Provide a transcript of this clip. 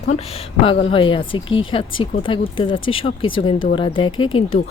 এখন পাগল হয়ে আছে। কি খাচ্ছি, কোথায় ঘুরতে যাচ্ছি, সব কিছু কিন্তু ওরা দেখে। কিন্তু।